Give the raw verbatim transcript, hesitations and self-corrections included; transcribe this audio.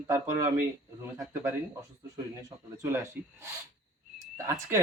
তারপরেও আমি রুমে থাকতে পারিনি, অসুস্থ শরীর নিয়ে সকালে চলে আসি। তা আজকে।